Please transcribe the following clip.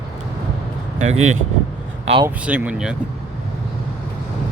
여기 9시에 문 연.